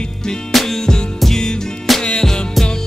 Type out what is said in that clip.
Me to the you.